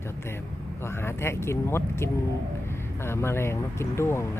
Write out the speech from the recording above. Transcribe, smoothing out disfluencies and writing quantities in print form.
เจ้าแต้มก็หาแทะกินมดกิน แมลงเนาะกินด้วงนะ